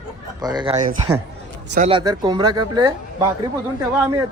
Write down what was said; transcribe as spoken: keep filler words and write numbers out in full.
बघा काय आहे. चला तर कोंबडा कपले, भाकरी पोचून ठेवा, आम्ही.